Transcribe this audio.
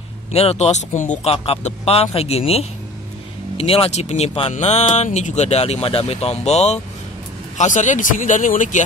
Ini ada tuas untuk membuka kap depan kayak gini. Ini laci penyimpanan, ini juga ada 5 dummy tombol. Hasilnya di sini dan ini unik ya.